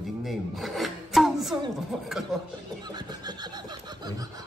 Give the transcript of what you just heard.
닉네임 탄성으로 바꿔.